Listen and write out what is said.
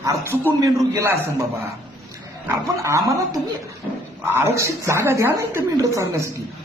अरे चुकून मेंढरू गेला असेल बाबा, आपण आम्हाला तुम्ही आरक्षित जागा द्या नाही तर मेंढर चालण्यासाठी.